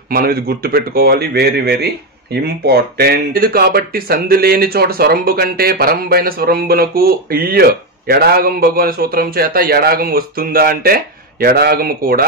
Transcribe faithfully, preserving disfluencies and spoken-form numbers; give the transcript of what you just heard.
మనం ఇది గుర్తు పెట్టుకోవాలి, very very important ఇది. కాబట్టి సంధి లేని చోట స్వరంబు కంటే పరంబైన స్వరంబునకు ఇయ్య ఎడాగం బగు అనే సూత్రం చేత ఎడాగం వస్తుందా అంటే ఎడాగము కూడా.